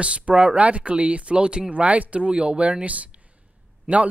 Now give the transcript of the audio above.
Sporadically floating right through your awareness. Now.